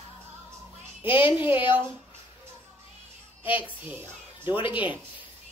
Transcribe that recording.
Inhale, exhale. Do it again.